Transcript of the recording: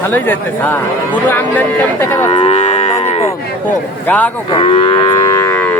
ভালোই যাইতেছে। হ্যাঁ। গরু আমদানি কেমন দেখা যাচ্ছে? আমদানি কম। কম। গ্রাহকও কম।